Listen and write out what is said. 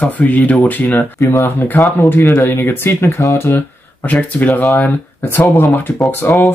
Für jede Routine. Wir machen eine Kartenroutine, derjenige zieht eine Karte, man steckt sie wieder rein, der Zauberer macht die Box auf.